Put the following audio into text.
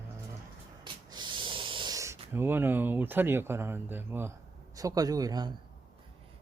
요거는 울타리 역할을 하는데 뭐 솎아주고 이런.